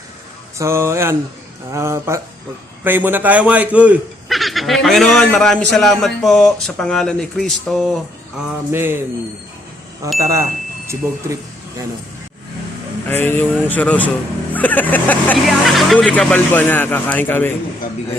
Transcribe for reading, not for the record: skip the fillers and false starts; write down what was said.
So, ayan. Pray muna tayo, Mike. Uy. Panginoon, maraming salamat po sa pangalan ni Kristo. Amen. Tara, Chibog trip. Ayan, oh. Ayun yung si Rose, oh. Huli ka balba niya, kakain kami.